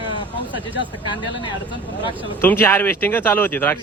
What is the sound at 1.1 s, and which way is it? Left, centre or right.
A man's voice, centre.